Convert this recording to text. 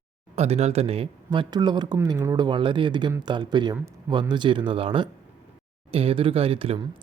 അതിനാൽ തന്നെ മറ്റുള്ളവർക്കും നിങ്ങളോട് വളരെയധികം താല്പര്യം വന്നു ചേരുന്നതാണ്. ഏതൊരു കാര്യത്തിലും.